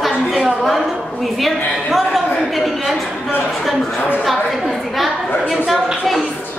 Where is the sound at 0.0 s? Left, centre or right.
Centre.